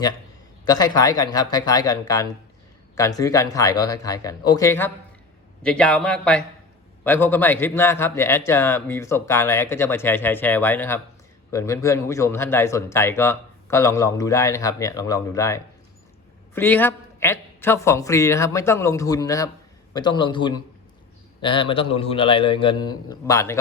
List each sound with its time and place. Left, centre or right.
0.6 s a man's voice: centre